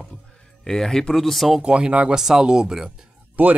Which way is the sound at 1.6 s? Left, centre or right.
Right.